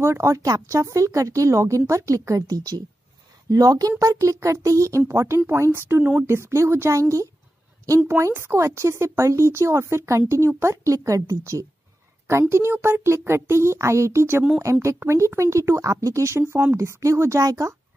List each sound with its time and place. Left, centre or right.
0.0 s a woman's voice: right
4.0 s a child's voice: right